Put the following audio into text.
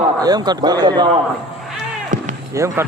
ఏం కట్టుకోవాలి? ఏం కట్టు.